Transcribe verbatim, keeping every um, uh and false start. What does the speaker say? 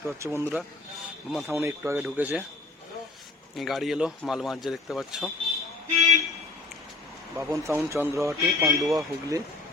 হচ্ছে বন্ধুরা, বামন সাউন্ড একটু আগে ঢুকেছে, গাড়ি এলো, মাল মারছে দেখতে পাচ্ছ। বাপন সাউন্ড, চন্দ্রহাটি, পান্ডুয়া, হুগলি।